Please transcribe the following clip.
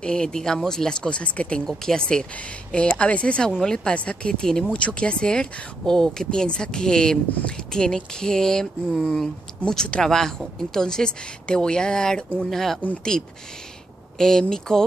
Digamos, las cosas que tengo que hacer. A veces a uno le pasa que tiene mucho que hacer o que piensa que tiene que mucho trabajo. Entonces te voy a dar un tip. Mi coach